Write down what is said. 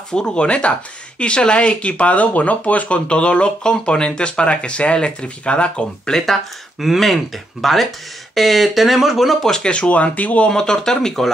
furgoneta y se la he equipado, bueno, pues con todos los componentes para que sea electrificada completamente, ¿vale? Tenemos, bueno, pues que su antiguo motor térmico,